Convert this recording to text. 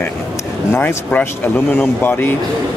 Nice brushed aluminum body.